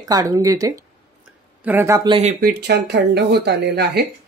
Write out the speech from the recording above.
काढून घेते. तर आता आपलं हे पीठ छान थंड होत आलेलं आहे.